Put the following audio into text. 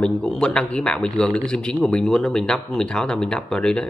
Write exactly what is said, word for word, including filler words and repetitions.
Mình cũng vẫn đăng ký mạng bình thường, cái sim chính của mình luôn đó, mình lắp, mình tháo ra mình lắp vào đây đấy.